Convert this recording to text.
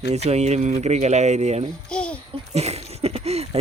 മേസു ഭയങ്കര മിമിക്രി കലാകാരിയാണ്.